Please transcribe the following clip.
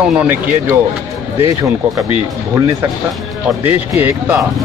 उन्होंने किए जो देश उनको कभी भूल नहीं सकता और देश की एकता।